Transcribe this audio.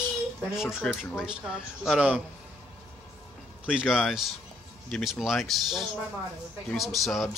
Subscription at least. But please guys, give me some likes, give me some subs.